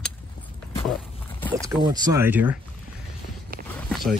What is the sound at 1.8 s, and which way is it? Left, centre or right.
Speech, centre.